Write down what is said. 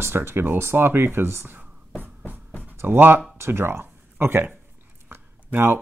Start to get a little sloppy because it's a lot to draw. Okay. Now,